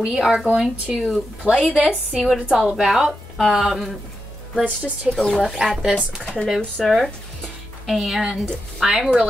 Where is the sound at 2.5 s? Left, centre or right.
Centre.